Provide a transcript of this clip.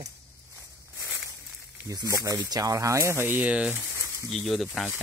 យកសម្បុកដែលវាចោលហើយហើយយើងយកទៅប្រើ។